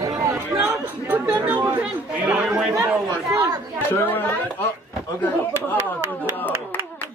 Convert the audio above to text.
No, bend over, bend. Lean all your way forward. Show you oh, okay. Oh, good job.